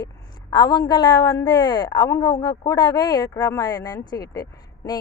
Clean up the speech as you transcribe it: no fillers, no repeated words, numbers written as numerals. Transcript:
அவங்கள வந்து அவங்க உங்கள் கூடவே இருக்கிற மாதிரி நினச்சிக்கிட்டு.